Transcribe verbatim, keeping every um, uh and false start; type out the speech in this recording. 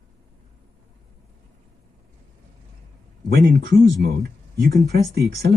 When in cruise mode, you can press the accelerator.